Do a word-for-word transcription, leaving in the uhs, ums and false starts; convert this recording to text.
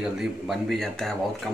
जल्दी बन भी जाता है, बहुत कम।